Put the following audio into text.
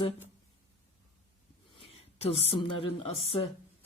Tılsımların ası.